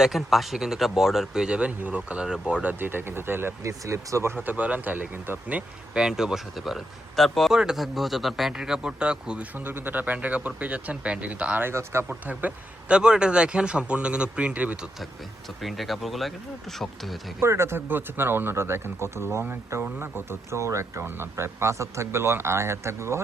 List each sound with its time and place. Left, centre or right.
0.0 s a man's voice: centre
2.8 s speech: right
3.6 s speech: right
4.4 s speech: right
5.5 s a man's voice: centre
7.5 s a man's voice: centre
9.6 s speech: right
11.6 s speech: right
12.0 s a man's voice: right
15.6 s speech: centre
17.4 s speech: right